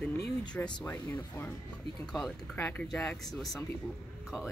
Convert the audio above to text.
The new dress white uniform, you can call it the Cracker Jacks, is what some people call it.